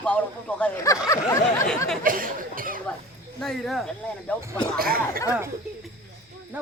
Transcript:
அவரை கூப்பிட்டு உட்கார. என்ன ஐயரே? எல்லாம் என்ன டவுட் பண்ணுவாங்க. என்ன?